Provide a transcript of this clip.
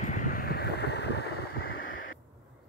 (no speech)